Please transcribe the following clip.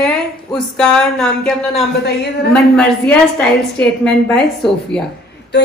है उसका नाम क्या, अपना नाम बताइए जरा। Manmarziyaan style statement by Sophia. तो।